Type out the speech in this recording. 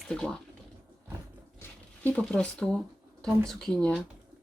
Stygła. I po prostu tą cukinię.